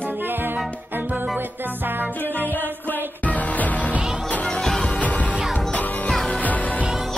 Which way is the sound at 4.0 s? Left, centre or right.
Centre.